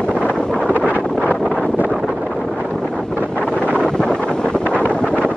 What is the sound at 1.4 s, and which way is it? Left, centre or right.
Wind noise, centre.